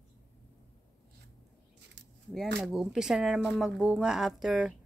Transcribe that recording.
Yan, nag-uumpisa na naman magbunga after.